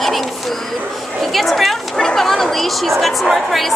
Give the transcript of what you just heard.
Eating food. He gets around pretty well on a leash. He's got some arthritis.